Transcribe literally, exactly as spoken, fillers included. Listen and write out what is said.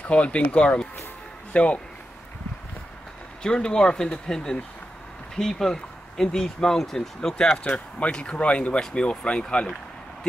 Called Bingorm. So during the War of Independence, the people in these mountains looked after Michael Carroy and the West Mayo Flying Column.